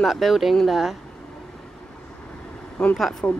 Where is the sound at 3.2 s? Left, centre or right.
Left.